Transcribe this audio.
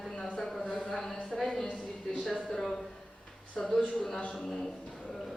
В закладах загальної середньої освіти, шестеро в садочку нашому.